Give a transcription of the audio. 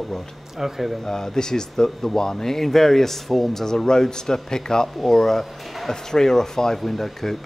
Rod. Okay then. This is the one in various forms as a roadster, pickup, or a 3 or a 5 window coupe.